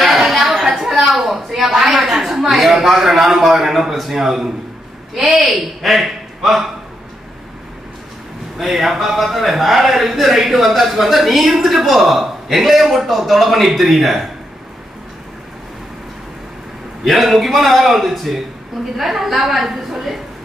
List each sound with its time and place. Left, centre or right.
0.0 s a sound: centre
5.1 s a man's voice: centre
8.5 s a man's voice: centre
17.0 s a man's voice: centre